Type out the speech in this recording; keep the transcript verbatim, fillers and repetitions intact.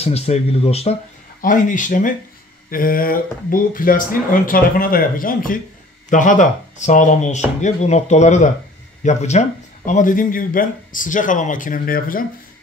Sevgili dostlar. Aynı işlemi e, bu plastiğin ön tarafına da yapacağım ki daha da sağlam olsun diye bu noktaları da yapacağım. Ama dediğim gibi ben sıcak hava makinemle yapacağım.